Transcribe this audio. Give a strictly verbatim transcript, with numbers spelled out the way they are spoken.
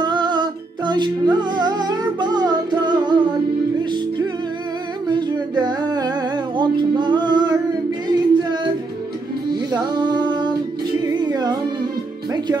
Taşlar batar, üstümüzde otlar biter. Yılan, çıyan, mekan.